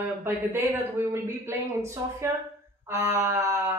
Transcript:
By the day that we will be playing in Sofia,